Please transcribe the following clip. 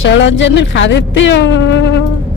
Sợ lên trên nó khá đi tiêu.